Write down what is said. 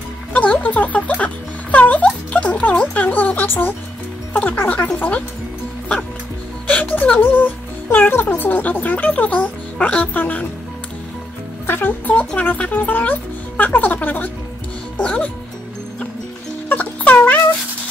Again, until it soaks this up. So this is cooking clearly, and it's actually soaking up all that awesome flavor. So, I'm thinking that maybe, no, I think that's gonna be too many earthy tones. I was gonna say we'll add some saffron to it, because I love saffron risotto rice, but we'll save that for another day. And, okay, so while